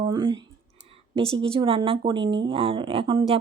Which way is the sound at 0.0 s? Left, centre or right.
Centre.